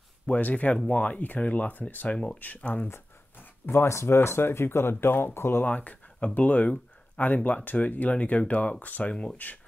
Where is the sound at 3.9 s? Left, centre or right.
Left.